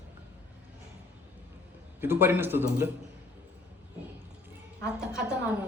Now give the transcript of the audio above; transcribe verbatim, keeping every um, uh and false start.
ते दुपारी नसतं जमलं. आता खातं माणूस.